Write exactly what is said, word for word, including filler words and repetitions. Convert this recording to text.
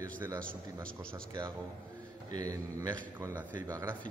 Es de las últimas cosas que hago en México, en la Ceiba Gráfica.